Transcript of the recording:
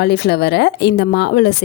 காலிஃப்ளவரை இந்த மாவில்.